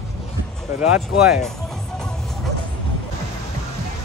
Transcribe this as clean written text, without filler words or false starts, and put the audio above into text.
रात को आए।